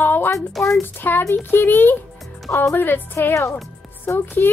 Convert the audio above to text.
Oh, an orange tabby kitty. Oh, look at its tail. So cute.